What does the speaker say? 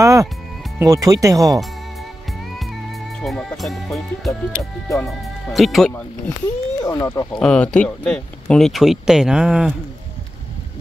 Ngồi chuối tê hò. Tôi chuối. Tôi đi chuối tê nè.